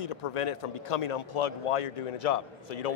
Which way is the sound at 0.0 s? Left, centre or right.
Left.